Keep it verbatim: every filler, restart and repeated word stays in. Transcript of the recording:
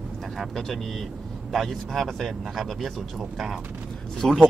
นะครับ ก็จะมีดาวน์ ยี่สิบห้าเปอร์เซ็นต์นะครับดอกเบี้ย ศูนย์จุดหกเก้า ศูนย์หก